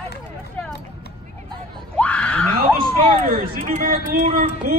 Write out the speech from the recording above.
And now the starters in numerical order for